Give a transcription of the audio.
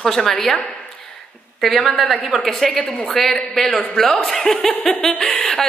José María, te voy a mandar de aquí porque sé que tu mujer ve los vlogs.